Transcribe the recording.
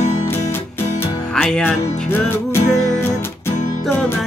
하얀 겨울에 떠나.